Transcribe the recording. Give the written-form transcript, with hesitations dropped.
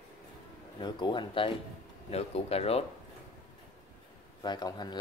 Nửa củ hành tây, nửa củ cà rốt, vài cọng hành.